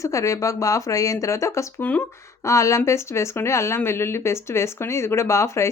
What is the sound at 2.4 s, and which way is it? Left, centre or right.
Speech, left.